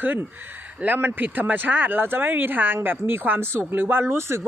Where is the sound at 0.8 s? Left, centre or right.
Right.